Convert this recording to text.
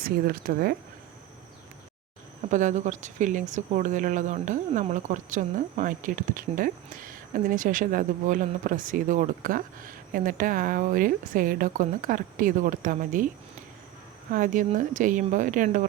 ചെയ്തെടുത്തത്. അപ്പോൾ അത് കുറച്ച് ഫില്ലിങ്സ് കൂടുതലുള്ളതുകൊണ്ട് നമ്മൾ കുറച്ചൊന്ന് മാറ്റിയെടുത്തിട്ടുണ്ട്. അതിനുശേഷം ഇത് അതുപോലെ ഒന്ന് പ്രസ് ചെയ്ത് കൊടുക്കുക. എന്നിട്ട് ആ ഒരു സൈഡൊക്കെ ഒന്ന് കറക്റ്റ് ചെയ്ത് കൊടുത്താൽ മതി. ആദ്യം ഒന്ന് ചെയ്യുമ്പോൾ രണ്ട്